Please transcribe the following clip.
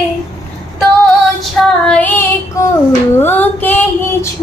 ତୋ ଛାଇକୁ କେହି।